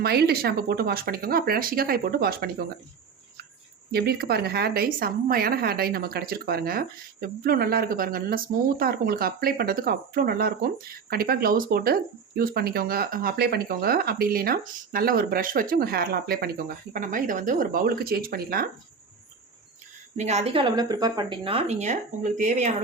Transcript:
Mild shampoo போட்டு wash பண்ணிக்கோங்க. அப்படின்னா ஷிகாக்காய் போட்டு வாஷ் பண்ணிக்கோங்க. எப்படி இருக்குது பாருங்கள் ஹேர் டை, செம்மையான ஹேர் டை நமக்கு கிடச்சிருக்கு பாருங்கள். எவ்வளோ நல்லா இருக்குது பாருங்கள். நல்லா ஸ்மூத்தாக இருக்கும். உங்களுக்கு அப்ளை பண்ணுறதுக்கு அவ்வளோ நல்லாயிருக்கும். கண்டிப்பாக க்ளவுஸ் போட்டு யூஸ் பண்ணிக்கோங்க, அப்ளை பண்ணிக்கோங்க. அப்படி இல்லைன்னா நல்ல ஒரு ப்ரஷ் வச்சு உங்கள் ஹேரில் அப்ளை பண்ணிக்கோங்க. இப்போ நம்ம இதை வந்து ஒரு பவுலுக்கு சேஞ்ச் பண்ணிடலாம். நீங்கள் அதிக அளவில் ப்ரிப்பேர் பண்ணிட்டீங்கன்னா நீங்கள் உங்களுக்கு தேவையான